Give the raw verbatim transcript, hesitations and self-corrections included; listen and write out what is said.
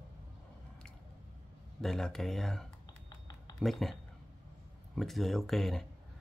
Đây là cái mic này, mic dưới ok này.